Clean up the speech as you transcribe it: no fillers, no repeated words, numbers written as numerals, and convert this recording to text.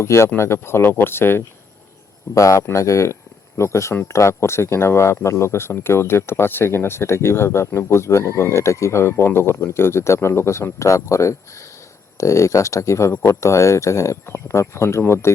কি আপনাকে ফলো করছে বা আপনাকে লোকেশন ট্র্যাক করছে কিনা বা আপনার লোকেশন কেউ দেখতে পাচ্ছে কিনা সেটা কিভাবে আপনি বুঝবেন এবং এটা কিভাবে বন্ধ করবেন। কেউ যদি আপনার লোকেশন ট্র্যাক করে তো এই কাজটা কিভাবে করতে হয়, এটা আপনার ফোনের মধ্যে।